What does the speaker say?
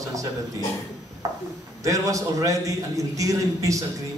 2017, there was already an interim peace agreement.